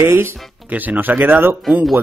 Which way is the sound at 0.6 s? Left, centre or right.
Right.